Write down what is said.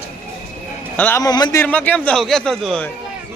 હવે આમાં મંદિરમાં કેમ જાવ કેતો તું હવે?